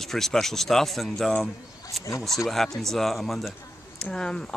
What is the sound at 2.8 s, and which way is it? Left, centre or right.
Speech, centre.